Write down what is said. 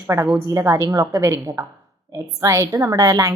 പെഡഗോജിയിലെ കാര്യങ്ങളൊക്കെ വരും കേട്ടോ. എക്സ്ട്രാ ആയിട്ട് നമ്മുടെ